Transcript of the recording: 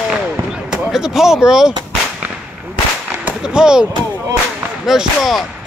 Hit the pole, bro. Hit the pole. No shot.